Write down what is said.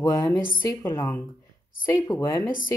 Worm is super long. Superworm is